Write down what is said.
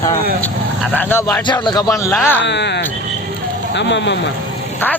அதாங்க பாஷாவில் கபான்ல. ஆமா ஆமா ஆமா.